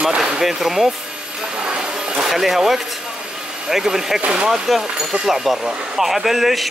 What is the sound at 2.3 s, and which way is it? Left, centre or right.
Speech, centre.